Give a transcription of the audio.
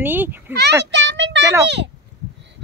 चलो।